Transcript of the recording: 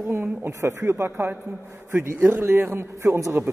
Und Verführbarkeiten, für die Irrlehren, für unsere